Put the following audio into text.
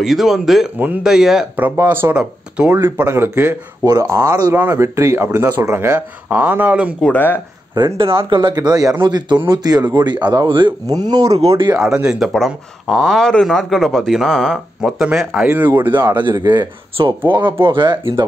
இது வந்து முந்தைய பிரபாஸோட தோல்வி படங்களுக்கு ஒரு ஆறுதலான வெற்றி அப்படின்னு தான் சொல்கிறாங்க. ஆனாலும் கூட 2 நாட்களில் கிட்டத்தட்ட 297 கோடி, அதாவது 300 கோடி அடைஞ்ச இந்த படம் 6 நாட்களில் பார்த்தீங்கன்னா மொத்தமே 500 கோடி தான் அடைஞ்சிருக்கு. ஸோ போக போக இந்த